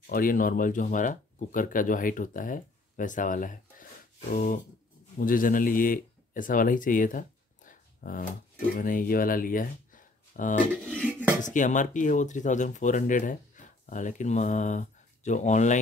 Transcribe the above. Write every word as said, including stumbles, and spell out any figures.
और ये नॉर्मल जो हमारा कुकर का जो हाइट होता है वैसा वाला है। तो मुझे जनरली ये ऐसा वाला ही चाहिए था, आ, तो मैंने ये वाला लिया है। आ, इसकी M R P है वो three thousand four hundred है, आ, लेकिन जो ऑनलाइन।